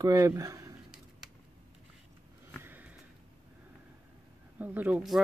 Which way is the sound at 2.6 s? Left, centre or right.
Centre.